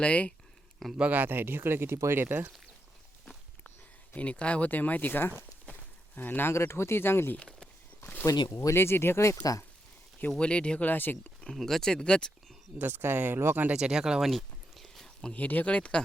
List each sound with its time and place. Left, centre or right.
0.0 s speech: left
1.1 s speech: right
4.1 s speech: left
4.7 s speech: left
6.5 s speech: left
8.2 s speech: left
8.7 s speech: left
10.2 s speech: centre
10.8 s speech: left
11.5 s speech: centre
12.8 s speech: right
13.7 s speech: centre
14.3 s a sound: centre
15.4 s speech: left